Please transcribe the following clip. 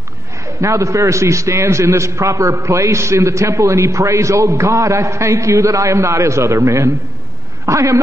Now the Pharisee stands in this proper place in the temple and he prays, "Oh God, I thank you that I am not as other men. I am